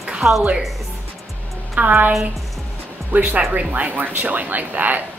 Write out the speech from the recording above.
Colors. I wish that ring light weren't showing like that.